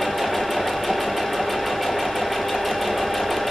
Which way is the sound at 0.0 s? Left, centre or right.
Centre.